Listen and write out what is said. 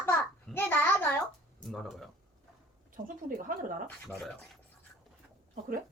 아빠, 내 날아가요? 날아가요. 장수풍뎅이가 하늘을 날아? 날아요. 아, 그래?